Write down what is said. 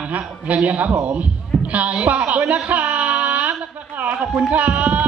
ฮะเพลงนี้ครับผม ค่ะ ฝากด้วยนะคะ ขอบคุณค่ะ